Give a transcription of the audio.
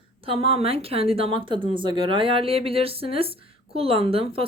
Tamamen kendi damak tadınıza göre ayarlayabilirsiniz. Kullandığım